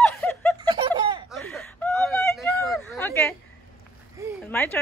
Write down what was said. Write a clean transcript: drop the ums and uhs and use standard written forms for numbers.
Oh my God. Okay. It's my turn.